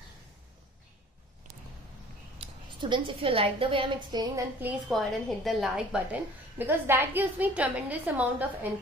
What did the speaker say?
Students, if you like the way I'm explaining, then please go ahead and hit the like button, because that gives me tremendous amount of